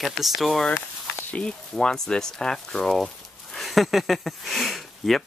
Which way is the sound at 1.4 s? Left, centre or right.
Centre.